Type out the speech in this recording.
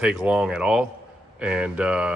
Take long at all. And